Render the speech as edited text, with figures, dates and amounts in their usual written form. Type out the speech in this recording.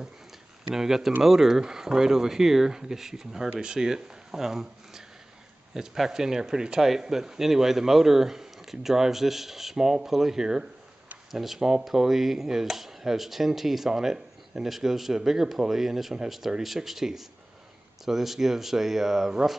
And then we've got the motor right over here. I guess you can hardly see it. It's packed in there pretty tight, but anyway, the motor drives this small pulley here, and the small pulley has 10 teeth on it, and this goes to a bigger pulley, and this one has 36 teeth. So this gives a roughly